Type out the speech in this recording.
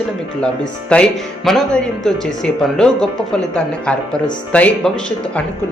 మీకు లభిస్తాయి. మనోధైర్యంతో చేసే పనులు గొప్ప ఫలితాన్ని ఏర్పరుస్తాయి. భవిష్యత్తు అనుకూల.